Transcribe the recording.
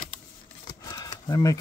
They make